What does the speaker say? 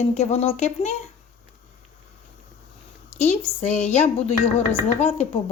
Воно кипне. І все, я буду його розливати по